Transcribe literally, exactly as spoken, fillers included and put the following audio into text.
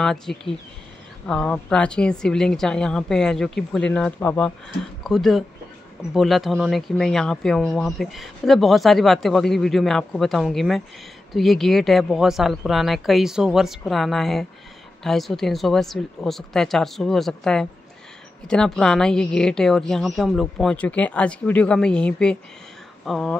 नाथ जी की प्राचीन शिवलिंग जहाँ यहाँ पे है, जो कि भोलेनाथ बाबा खुद बोला था उन्होंने कि मैं यहाँ पे हूँ, वहाँ पे, मतलब बहुत सारी बातें वो अगली वीडियो में आपको बताऊँगी मैं। तो ये गेट है, बहुत साल पुराना है, कई सौ वर्ष पुराना है, ढाई सौ तीन सौ वर्ष हो सकता है, चार सौ भी हो सकता है, इतना पुराना ये गेट है। और यहाँ पे हम लोग पहुँच चुके हैं। आज की वीडियो का मैं यहीं पे।